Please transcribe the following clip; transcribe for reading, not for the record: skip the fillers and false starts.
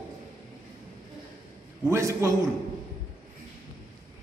Huwezi kuwa huru.